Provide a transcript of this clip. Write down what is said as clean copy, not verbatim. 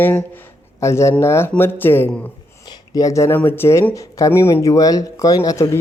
Aljannah Merchant. Di Aljannah Merchant, kami menjual koin atau